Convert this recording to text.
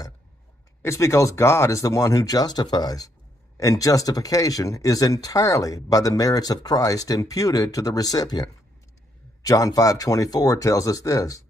It's because God is the one who justifies, and justification is entirely by the merits of Christ imputed to the recipient. John 5:24 tells us this.